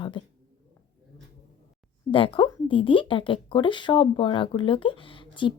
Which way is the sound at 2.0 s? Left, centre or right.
Centre.